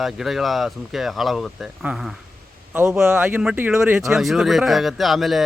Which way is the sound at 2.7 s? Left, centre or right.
Right.